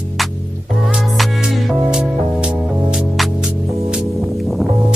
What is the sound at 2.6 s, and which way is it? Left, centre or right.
Music, centre.